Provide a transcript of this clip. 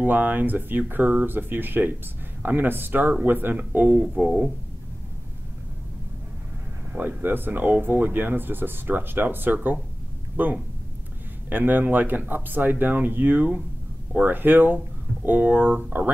Lines, a few curves, a few shapes. I'm going to start with an oval, like this. An oval, again, is just a stretched out circle. Boom. And then like an upside down U, or a hill, or a